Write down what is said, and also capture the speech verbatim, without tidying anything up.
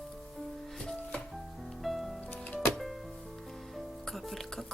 Капелька.